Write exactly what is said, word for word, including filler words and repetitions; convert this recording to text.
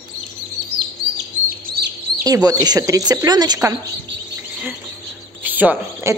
И вот еще три цыпленочка. Все, это.